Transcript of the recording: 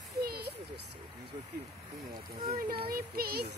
Ez összejött. Amikor kinyertem az önkormányzattól 10